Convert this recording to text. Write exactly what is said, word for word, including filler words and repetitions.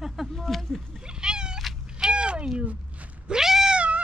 How are you?